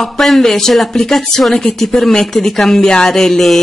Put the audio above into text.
Poi invece l'applicazione che ti permette di cambiare le